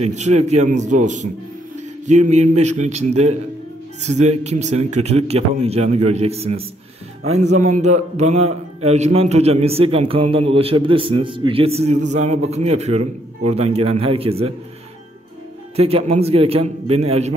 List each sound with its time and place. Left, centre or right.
0.0 s a man's voice: right
15.7 s a man's voice: right